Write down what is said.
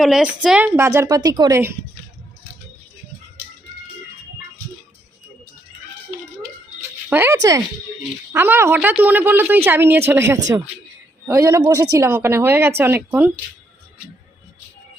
চলে এসছে বাজারপাতি করে। হয়ে গেছে? আমার হঠাৎ মনে পড়লো তুমি চাবি নিয়ে চলে গেছো, ওই জন্য বসেছিলাম ওখানে। হয়ে গেছে অনেকক্ষণ।